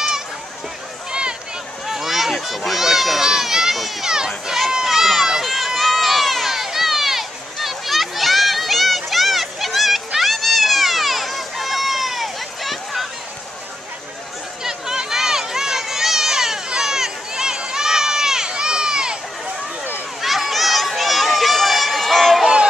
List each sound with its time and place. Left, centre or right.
1.9 s a sound: centre
2.8 s run: centre
4.0 s run: centre
5.8 s a sound: centre
14.6 s run: centre
18.5 s crowd: centre
20.2 s run: centre